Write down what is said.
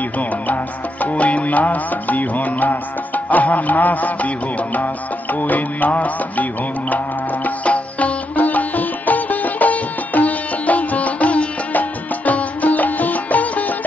বিহু নাচ, ঐ নাচ বিহু নাচ, আহা নাচ বিহু নাচ, ঐ নাচ বিহু নাচ।